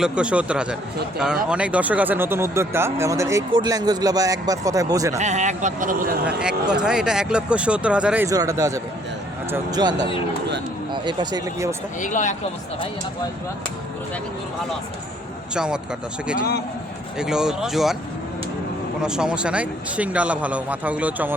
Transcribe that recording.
1,70,000। কারণ অনেক দর্শক আছে নতুন উদ্যোক্তা, আমাদের এই কোড ল্যাঙ্গুয়েজগুলো বা এক বাত কথায় বোঝে না। হ্যাঁ, এক বাত কথা বোঝা। হ্যাঁ, এক কথায় এটা 1,70,000-এ এই জোড়াটা দেওয়া যাবে। আচ্ছা, জোয়ান দাম। এই পাশে এগুলো কি অবস্থা? এইগুলো একই অবস্থা ভাই, এরা বয়স জোয়ান। গরু দেখেন, গরু ভালো আছে। চমৎকার দর্শক, এই যে এগুলো জোয়ান, কোনো সমস্যা নাই। শিংডালা ভালো, মাথাগুলো চমৎকার।